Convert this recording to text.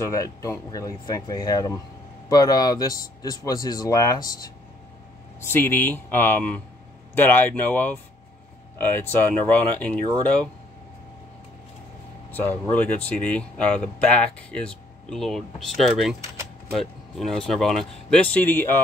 So that don't really think they had them. But this was his last CD that I know of. It's Nirvana in Utero. It's a really good CD. The back is a little disturbing, but you know, it's Nirvana. This CD,